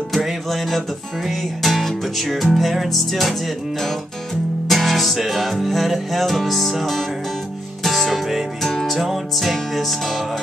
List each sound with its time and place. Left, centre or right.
0.1 s music: centre
4.6 s music: centre
8.9 s music: centre